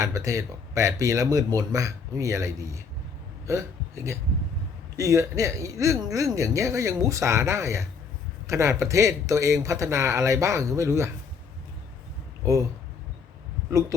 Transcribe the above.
ประเทศบอก8 ปีแล้วมืดมนมาก ไม่มีอะไรดี เอออย่างเงี้ย อีกเนี่ยเรื่องอย่างเงี้ยก็ยังมุสาได้อะ ขนาดประเทศตัวเองพัฒนาอะไรบ้างก็ไม่รู้อ่ะ โอ้ ลุง